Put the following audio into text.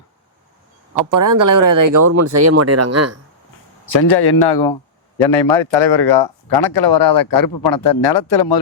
அப்புறம் ஏன் தலைவர் இதை கவர்மெண்ட் செய்ய மாட்டேங்கிறாங்க? செஞ்சால் என்னாகும்? என்னை மாதிரி தலைவர்கள் கணக்கில் வராத கருப்பு பணத்தை நிலத்தில்.